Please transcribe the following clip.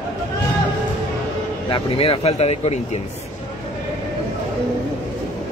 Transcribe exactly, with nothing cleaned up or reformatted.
La primera falta de Corinthians.